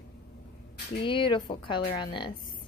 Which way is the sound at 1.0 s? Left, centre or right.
Centre.